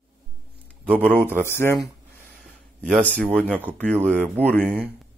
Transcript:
Доброе утро всем. Я сегодня купил буры.